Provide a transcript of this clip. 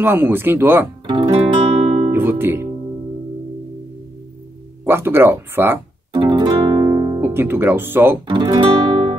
Numa música em Dó, eu vou ter quarto grau Fá, o quinto grau Sol.